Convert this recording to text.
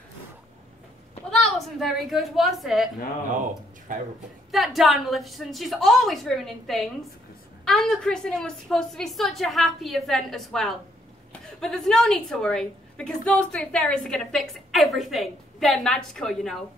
Well, that wasn't very good, was it? No. No, terrible. That darn Maleficent, she's always ruining things. And the christening was supposed to be such a happy event as well. But there's no need to worry, because those three fairies are going to fix everything. They're magical, you know.